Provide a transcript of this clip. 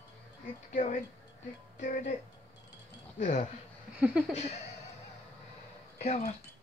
It's going. It's doing it. Yeah. Come on.